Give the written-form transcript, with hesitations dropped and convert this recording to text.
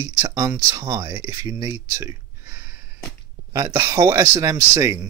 To untie if you need to. The whole S&M scene.